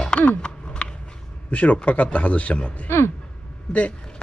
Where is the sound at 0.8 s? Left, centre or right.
Left.